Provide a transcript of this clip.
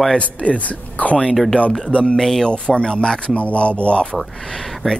Why it's coined or dubbed the MAO formula, maximum allowable offer, right?